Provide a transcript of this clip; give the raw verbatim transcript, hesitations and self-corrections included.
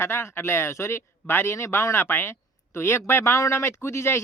હતા, એટલે સોરી, બારી અને બાવણા પાસે. તો એક ભાઈ બાવણામાં જ કૂદી જાય.